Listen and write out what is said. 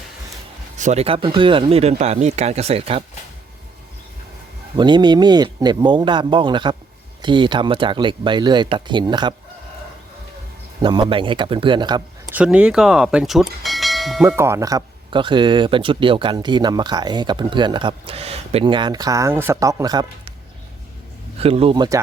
สวัสดีครับเพื่อนๆมีดเดินป่ามีดการเกษตรครับ วันนี้มีมีดเหน็บม้งด้ามบ้องนะครับ ที่ทำมาจากเหล็กใบเลื่อยตัดหินนะครับ นำมาแบ่งให้กับเพื่อนๆนะครับ ชุดนี้ก็เป็นชุด เมื่อก่อนนะครับ ก็คือเป็นชุดเดียวกันที่นำมาขายให้กับเพื่อนๆนะครับ เป็นงานค้างสต็อกนะครับ ขึ้นรูปมาจาก